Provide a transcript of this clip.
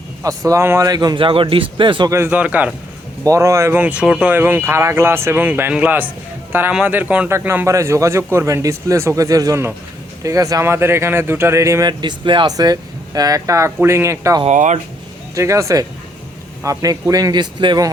আসসালামু আলাইকুম। যাগো display showcase দরকার, বড় এবং ছোট এবং খাড়া গ্লাস এবং ব্যান গ্লাস, তারা আমাদের কন্ট্যাক্ট নাম্বারে যোগাযোগ করবেন ডিসপ্লে শোকেজের জন্য, ঠিক আছে? আমাদের এখানে দুটা রেডিমেড ডিসপ্লে আছে, একটা কুলিং, একটা হট, ঠিক আছে? আপনি কুলিং ডিসপ্লে এবং